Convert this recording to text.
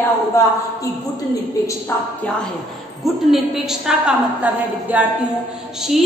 होगा कि गुट निरपेक्षता क्या है। गुट निरपेक्षता का मतलब है विद्यार्थियों,